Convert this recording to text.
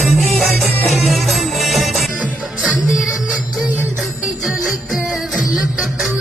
சந்திரன் நெற்றியில் சுட்டி ஜொலிக்க.